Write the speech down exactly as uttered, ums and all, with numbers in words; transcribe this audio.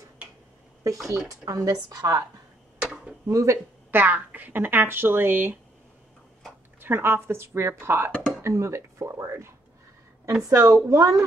the heat on this pot, move it back, and actually turn off this rear pot and move it forward. And so one